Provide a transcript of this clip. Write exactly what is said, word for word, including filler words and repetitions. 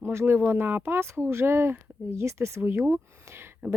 Можливо, на Пасху вже їсти свою.